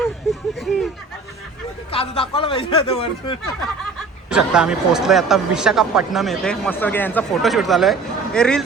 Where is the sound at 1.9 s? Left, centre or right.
Left.